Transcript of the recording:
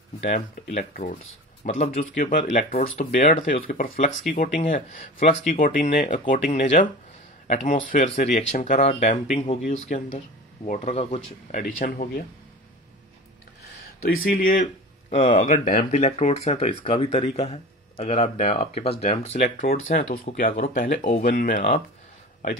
Damped electrodes मतलब जो उसके ऊपर इलेक्ट्रोड्स तो बेयर्ड थे, उसके ऊपर फ्लक्स की कोटिंग है, फ्लक्स की कोटिंग ने जब एटमॉस्फेयर से रिएक्शन करा, डैम्पिंग होगी उसके अंदर, वाटर का कुछ एडिशन हो गया। तो इसीलिए अगर डैम्प्ड इलेक्ट्रोड्स हैं तो इसका भी तरीका है। अगर आपके पास डैम्प्ड इलेक्ट्रोड्स हैं तो उसको क्या करो, पहले ओवन में आप, आई